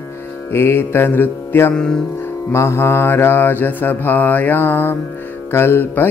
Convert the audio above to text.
एतनृत्यं महाराजसभायां।